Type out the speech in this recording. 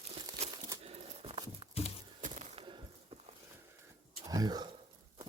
아유.